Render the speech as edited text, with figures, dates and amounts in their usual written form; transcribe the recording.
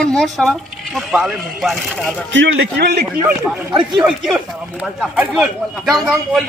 মোর শালা, মোর বালের মোবাইল শালা। কি হল রে, কি হল রে, কি হল? আরে কি হল, কি হল? আরে কি হল? দাও, দাও, মোবাইল।